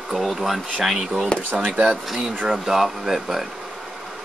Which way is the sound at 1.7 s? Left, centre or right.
Right.